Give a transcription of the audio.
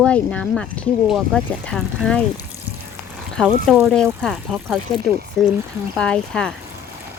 วยน้ำหมักขี้วัวก็จะทำให้ เขาโตเร็วค่ะ เพราะเขาจะดูดซึมทางใบค่ะ